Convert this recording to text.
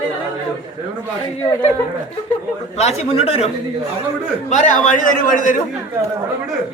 പ്ലാച്ചി മുന്നോട്ട് വരൂ. വരാ, വഴി തരൂ, വഴി തരൂ.